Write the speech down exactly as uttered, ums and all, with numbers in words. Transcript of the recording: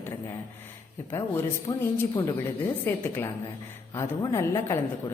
விட்டுருங்க. இப்போ ஒரு ஸ்பூன் இஞ்சி பூண்டு விழுது சேர்த்துக்கலாங்க. அதுவும் நல்லா கலந்து கொடு.